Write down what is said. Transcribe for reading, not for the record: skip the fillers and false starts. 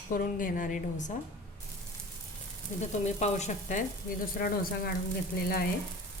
करून घेणार आहे डोसा. इथे तुम्ही पाहू शकताय, मी दुसरा डोसा काढून घेतलेला आहे.